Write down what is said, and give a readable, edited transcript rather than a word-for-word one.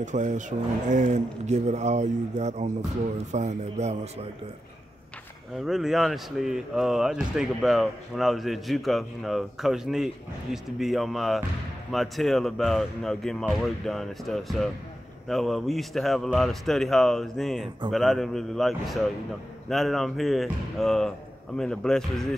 The classroom and give it all you got on the floor and find that balance like that? And really, honestly, I just think about when I was at JUCO, you know, Coach Nick used to be on my tail about, you know, getting my work done and stuff. So, you know, we used to have a lot of study halls then, but I didn't really like it. So, you know, now that I'm here, I'm in a blessed position.